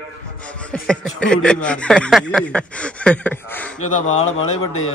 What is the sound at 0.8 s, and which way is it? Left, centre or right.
Speech, centre.